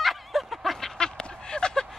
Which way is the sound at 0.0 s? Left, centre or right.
Centre.